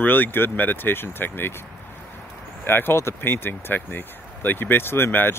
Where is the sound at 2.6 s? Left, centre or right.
Left.